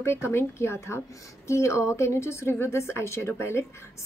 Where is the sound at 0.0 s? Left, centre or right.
Left.